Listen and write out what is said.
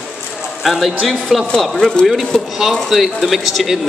And they do fluff up. Remember, we only put half the mixture in.